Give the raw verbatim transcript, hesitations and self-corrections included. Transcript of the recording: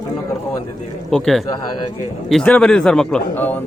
ಕರ್ಕೊಂಡ್ ಬಂದಿದ್ದೀವಿ. Okay. So ಹಾಗಾಗಿ ಎಷ್ಟು ಜನ ಬಂದಿದೆ ಸರ್ ಮಕ್ಕಳು? ಆ, ಒಂದು.